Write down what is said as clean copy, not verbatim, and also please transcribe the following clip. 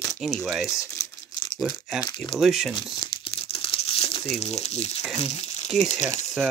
Anyways, with our evolutions, see what we can get ourselves.